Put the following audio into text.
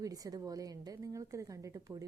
പിടിച്ചതുപോലെയുണ്ട്. നിങ്ങൾക്കിത് കണ്ടിട്ട് പൊടി